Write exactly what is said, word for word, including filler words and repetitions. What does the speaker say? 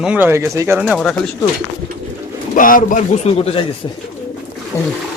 নোংরা হয়ে গেছে, এই কারণে ওরা খালি শুধু বারবার গোসল করতে চাইতেছে। এই।